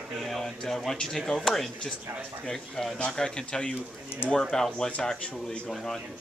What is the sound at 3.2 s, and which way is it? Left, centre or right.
Speech, centre.